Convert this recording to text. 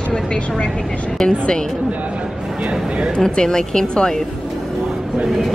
With facial recognition. Insane. Insane, like came to life.